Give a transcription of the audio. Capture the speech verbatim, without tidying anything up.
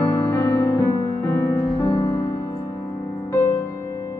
(no speech)